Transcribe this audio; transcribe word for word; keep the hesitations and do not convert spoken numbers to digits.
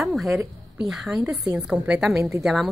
La mujer behind the scenes completamente. Ya vamos.